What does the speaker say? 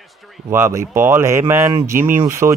वाह भाई, Paul Heyman, Jimmy Uso,